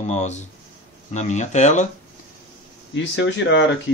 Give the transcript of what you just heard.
O mouse na minha tela. E se eu girar aqui